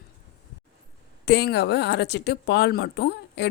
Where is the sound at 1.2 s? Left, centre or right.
Left.